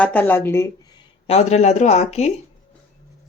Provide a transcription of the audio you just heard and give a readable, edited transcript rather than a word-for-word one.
ಬಾತಲ್ಲಾಗಲಿ ಯಾವುದ್ರಲ್ಲಾದರೂ ಹಾಕಿ.